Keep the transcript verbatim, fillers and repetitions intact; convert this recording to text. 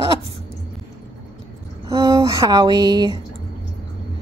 Oh, Howie.